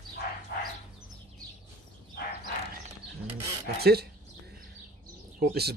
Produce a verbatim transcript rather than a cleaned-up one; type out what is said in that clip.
And that's it. Hope this has